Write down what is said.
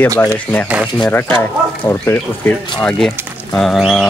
बारिश ने हाउस में रखा है और फिर उसके आगे।